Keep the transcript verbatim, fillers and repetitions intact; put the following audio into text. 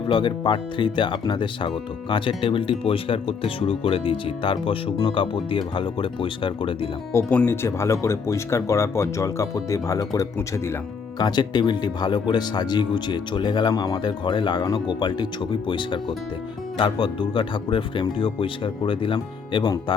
ব্লগের পার্ট থ্রিতে আপনাদের স্বাগত। কাঁচের টেবিলটি পরিষ্কার করতে শুরু করে দিয়েছি। তারপর শুকনো কাপড় দিয়ে ভালো করে পরিষ্কার করে দিলাম। ওপর নিচে ভালো করে পরিষ্কার করার পর জল কাপড় দিয়ে ভালো করে পুছে দিলাম। কাঁচের টেবিলটি ভালো করে সাজিয়ে গুছিয়ে চলে গেলাম আমাদের ঘরে লাগানো গোপালটির ছবি পরিষ্কার করতে। তারপর দুর্গা ঠাকুরের ফ্রেমটিও পরিষ্কার করে দিলাম এবং তার।